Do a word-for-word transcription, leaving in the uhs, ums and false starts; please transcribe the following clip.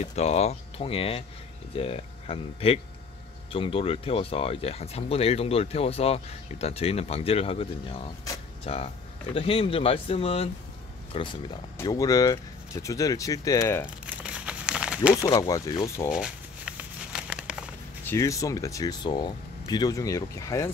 리터 통에 이제 한 백 정도를 태워서 이제 한 삼분의 일 정도를 태워서 일단 저희는 방제를 하거든요. 자, 일단 형님들 말씀은 그렇습니다. 요거를 제초제를 칠 때 요소라고 하죠. 요소. 질소입니다. 질소. 비료 중에 이렇게 하얀